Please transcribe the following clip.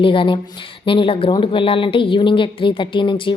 ఎర్లీగానే. నేను ఇలా గ్రౌండ్కి వెళ్ళాలంటే ఈవినింగే 3:30 నుంచి.